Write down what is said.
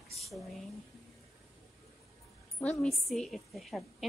Actually, let me see if they have